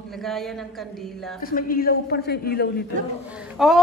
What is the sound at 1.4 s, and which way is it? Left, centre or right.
A man's voice, left.